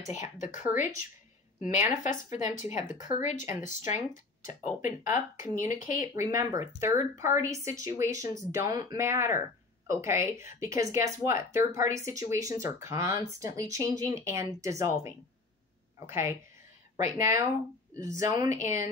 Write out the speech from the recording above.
To have the courage, manifest for them to have the courage and the strength to open up, communicate. Remember, third-party situations don't matter, okay? Because guess what? Third-party situations are constantly changing and dissolving, okay? Right now, zone in.